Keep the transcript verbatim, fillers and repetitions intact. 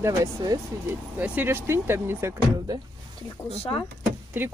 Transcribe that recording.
Давай свое свидетельство. А Сереж, ты там не закрыл, да? Три куса. Три.